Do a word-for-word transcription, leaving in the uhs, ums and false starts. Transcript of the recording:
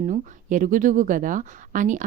ఎరుగుదువు గదా అని.